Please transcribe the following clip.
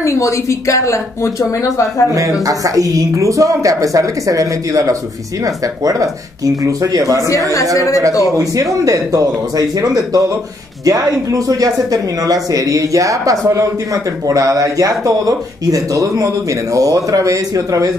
Ni modificarla, mucho menos bajarla. Entonces. Ajá, y incluso, aunque a pesar de que se habían metido a las oficinas, ¿te acuerdas? Que incluso llevaron al operativo, hicieron de todo, o sea, hicieron de todo. Ya incluso ya se terminó la serie, ya pasó la última temporada, ya todo, y de todos modos, miren, otra vez y otra vez.